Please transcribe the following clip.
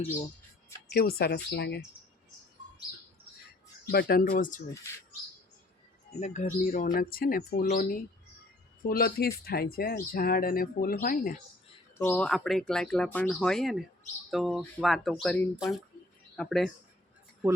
જુઓ, કેવું સરસ લાગે. બટન રોઝ જુઓ. એટલે ઘરની રોનક છે ને ફૂલોથી જ થાય છે. ઝાડ અને ફૂલ હોય ને તો આપણે એકલા એકલા પણ હોઈએ ને તો વાતો કરીને પણ આપણે. ફૂલ.